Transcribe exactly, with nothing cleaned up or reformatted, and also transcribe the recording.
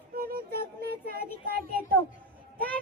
म्हणून जगण्याचा अधिकार देतो. तर.